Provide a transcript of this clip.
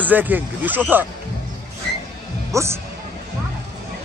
إزاي كينج بيشوطها. بص.